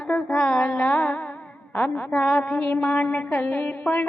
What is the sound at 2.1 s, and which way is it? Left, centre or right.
Music, left.